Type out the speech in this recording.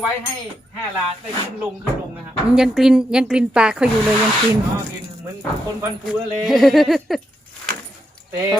ไว้ให้ลาได้ขึ้นลงขึ้นลงนะครับ ยังกลิ่นปากเขาอยู่เลยยังกลิ่น อ๋อกินเหมือนคนพันภูนั่นเลย แต่